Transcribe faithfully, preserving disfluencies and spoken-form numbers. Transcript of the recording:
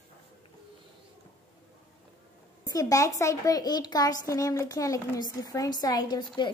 इसके back side पर eight cards के नेम लिखे हैं, लेकिन उसकी फ्रंट साइड है उस पर।